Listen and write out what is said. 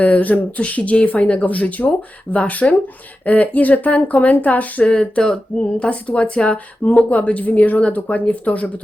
że coś się dzieje fajnego w życiu waszym i że ten komentarz, ta sytuacja mogła być wymierzona dokładnie w to, żeby to